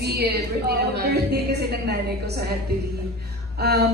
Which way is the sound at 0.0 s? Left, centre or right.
Right.